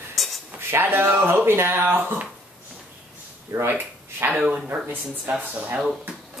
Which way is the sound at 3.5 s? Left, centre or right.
Right.